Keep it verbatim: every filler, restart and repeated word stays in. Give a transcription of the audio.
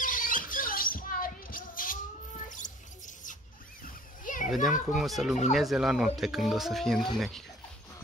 Vedem cum o să lumineze la noapte când o să fie întuneric.